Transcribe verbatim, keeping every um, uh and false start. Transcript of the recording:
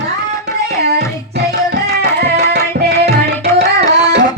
மணிப்புறவா.